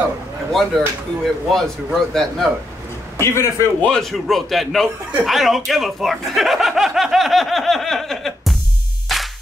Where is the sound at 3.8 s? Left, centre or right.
Centre.